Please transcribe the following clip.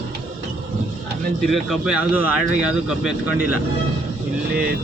ಆಮೇಲೆ ತಿರ್ಗಾ ಕಬ್ಬು ಯಾವುದು ಆರ್ಡ್ರಿಗೆ ಯಾವುದು ಕಬ್ಬು ಎತ್ಕೊಂಡಿಲ್ಲ ಇಲ್ಲಿ.